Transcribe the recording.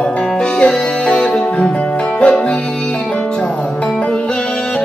We ever knew what we were taught. We'll learn.